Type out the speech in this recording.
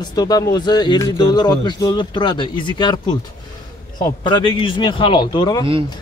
Stop ham o'zi 50 dollar, 60 dollar turadi. Easycar pult. Xo'p, пробег i 100 ming halol, to'g'rimi?